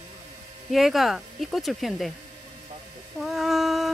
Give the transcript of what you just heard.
얘가 이 꽃을 피운대. 와.